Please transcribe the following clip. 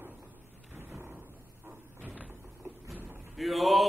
Io.